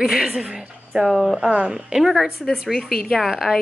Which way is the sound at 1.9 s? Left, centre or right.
Centre.